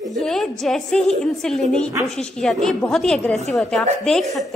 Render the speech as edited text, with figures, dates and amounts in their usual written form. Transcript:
ये जैसे ही इनसे लेने की कोशिश की जाती है बहुत ही एग्रेसिव होते हैं, आप देख सकते हैं।